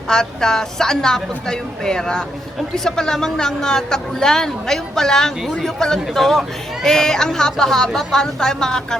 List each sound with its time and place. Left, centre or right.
0.1 s a woman's voice: centre